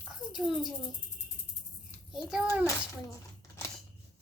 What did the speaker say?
খুব ঝুমঝুমি। এইটা আমার মাসিমণি।